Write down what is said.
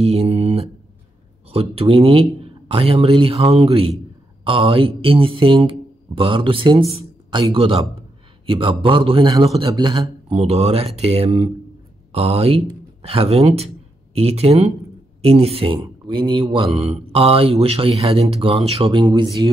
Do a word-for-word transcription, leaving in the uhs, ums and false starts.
Been. خد twenty. I am really hungry. I anything برضو since I got up، يبقى برضو هنا هناخد قبلها مضارع تام. I haven't eaten anything. twenty-one. I wish I hadn't gone shopping with you.